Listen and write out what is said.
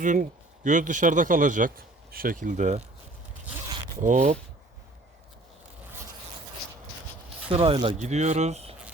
Göz dışarıda kalacak şekilde. Hop. Sırayla gidiyoruz.